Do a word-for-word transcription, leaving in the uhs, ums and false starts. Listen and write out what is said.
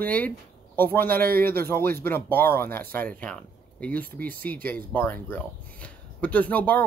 Made over on that area, there's always been a bar on that side of town. It used to be C J's Bar and Grill. But there's no bar.